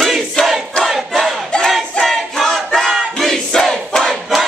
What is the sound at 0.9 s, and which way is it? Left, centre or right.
Battle cry, centre.